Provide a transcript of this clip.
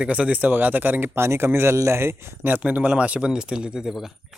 ते कसं दिसतं बघा आता, कारण की पाणी कमी झालेलं आहे आणि आतमध्ये तुम्हाला मासे पण दिसतील तिथे, ते बघा.